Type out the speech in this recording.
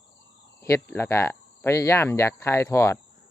เฮ็ดแล้วก็พยายามอยากถ่ายทอด